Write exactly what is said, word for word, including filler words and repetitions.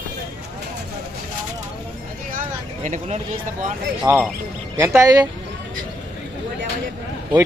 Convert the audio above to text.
ఎన్నుకున్నాడు చూస్తే బాగుంటుంది. ఆ, ఎంత ఇది?